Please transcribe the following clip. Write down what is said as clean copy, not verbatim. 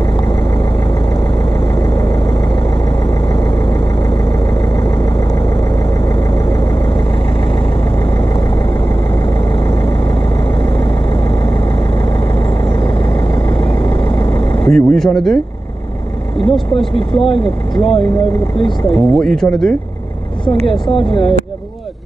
What are you trying to do? You're not supposed to be flying a drone over the police station. What are you trying to do? Just trying to get a sergeant out here to have a word.